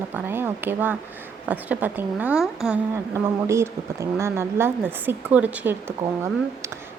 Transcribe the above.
போகிறேன், ஓகேவா? ஃபஸ்ட்டு பார்த்திங்கன்னா நம்ம முடி இருக்குது பார்த்திங்கன்னா, நல்லா இந்த சிக்கு உடச்சி எடுத்துக்கோங்க.